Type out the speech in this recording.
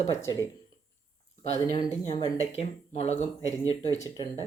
പച്ചടി. അപ്പോൾ അതിനുവേണ്ടി ഞാൻ വെണ്ടയ്ക്കയും മുളകും അരിഞ്ഞിട്ട് വെച്ചിട്ടുണ്ട്.